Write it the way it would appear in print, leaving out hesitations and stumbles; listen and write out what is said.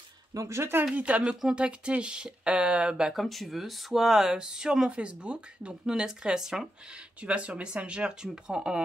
Donc je t'invite à me contacter comme tu veux, soit sur mon Facebook, donc Nounès Création. Tu vas sur Messenger, tu me prends en